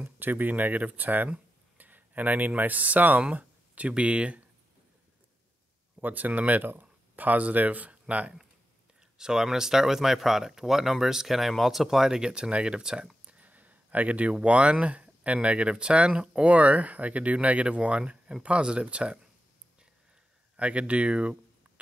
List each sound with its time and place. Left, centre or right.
0.0 s speech: right
3.3 s a sound: right
3.9 s speech: right
5.9 s speech: right
9.2 s speech: centre
13.0 s a sound: right
13.5 s speech: right
20.5 s speech: right